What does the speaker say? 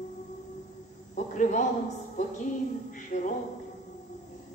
Покривалом спокійним, широким.